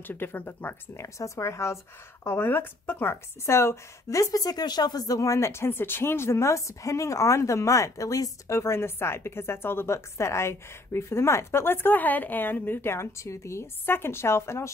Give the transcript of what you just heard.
Of different bookmarks in there. So that's where I house all my bookmarks. So this particular shelf is the one that tends to change the most depending on the month, at least over in this side, because that's all the books that I read for the month. But let's go ahead and move down to the second shelf, and I'll